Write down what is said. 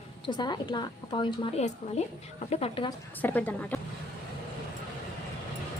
చూసారా, ఇట్లా ఒక పావు ఇంచు మారి వేసుకోవాలి. అప్పుడు కరెక్ట్గా సరిపోద్ది అనమాట.